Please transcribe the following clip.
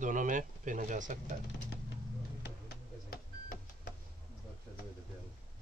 दोनों में पहना जा सकता है।